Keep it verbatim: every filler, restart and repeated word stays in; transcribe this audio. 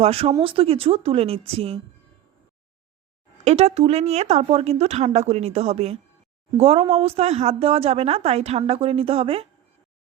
সমস্ত কিছু তুলে নিচ্ছি। এটা তুলে নিয়ে তারপর কিন্তু ঠান্ডা করে নিতে হবে। গরম অবস্থায় হাত দেওয়া যাবে না, তাই ঠান্ডা করে নিতে হবে।